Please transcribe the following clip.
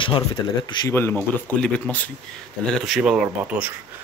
أشهر في ثلاجات توشيبا اللي موجودة في كل بيت مصري، ثلاجه توشيبا ال 14.